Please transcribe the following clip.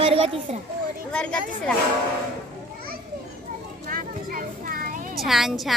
वर्ग तिसरा. वर्ग तिसरा. छान छान.